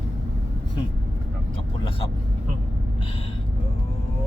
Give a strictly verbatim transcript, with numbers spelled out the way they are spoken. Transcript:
ขอบคุณละครับ โอ้